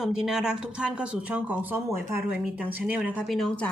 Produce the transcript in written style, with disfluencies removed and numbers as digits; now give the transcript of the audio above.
มที่น่ารักทุกท่านเข้าสู่ช่องของซ้อมหมวยพารวยมีตัง Channel นะคะพี่น้องจ๋า